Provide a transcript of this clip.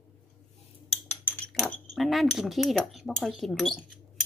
ก็นานๆ กินทีดอก บ่ค่อยกินดุ